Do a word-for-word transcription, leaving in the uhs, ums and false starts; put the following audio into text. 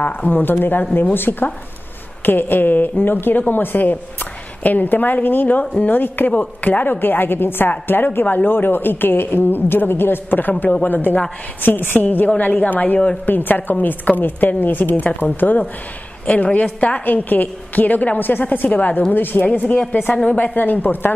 Un montón de, de música que eh, no quiero como ese... En el tema del vinilo no discrepo, claro que hay que pensar, claro que valoro y que yo lo que quiero es, por ejemplo, cuando tenga, si, si llego a una liga mayor, pinchar con mis, con mis tenis y pinchar con todo. El rollo está en que quiero que la música sea accesible para todo el mundo y si alguien se quiere expresar no me parece tan importante.